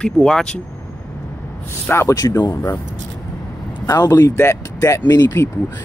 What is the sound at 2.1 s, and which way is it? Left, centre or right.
Speech, left.